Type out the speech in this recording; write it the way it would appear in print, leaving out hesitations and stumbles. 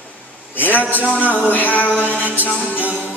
Well, I don't know how and I don't know.